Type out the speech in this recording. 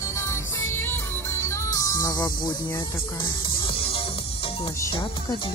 Новогодняя такая площадка для